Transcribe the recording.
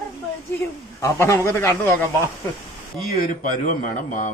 അപ്പൊ നമുക്കത് കണ്ടു നോക്കാം. വാ. ഈ ഒരു പരുവം വേണം.